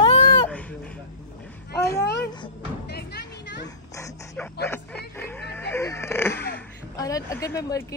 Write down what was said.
अगर मैं मर गई।